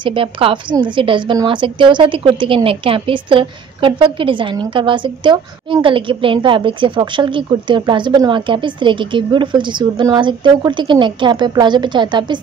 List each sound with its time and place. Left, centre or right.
0.0 s a woman's voice: right